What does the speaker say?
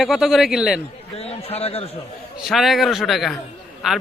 কত করে কিনলেন? 1150। 1150 টাকা। আর।